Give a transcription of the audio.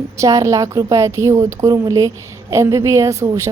4 लाख रुपयात ही होतकरू मुले MBBS होऊ शकतात.